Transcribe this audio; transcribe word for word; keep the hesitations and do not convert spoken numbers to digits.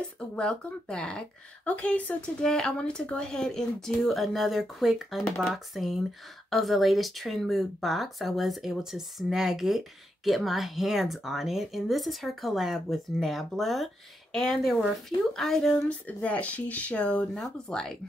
Welcome back. Okay, so today I wanted to go ahead and do another quick unboxing of the latest Trendmood box. I was able to snag it, get my hands on it, and this is her collab with Nabla. And there were a few items that she showed, and I was like,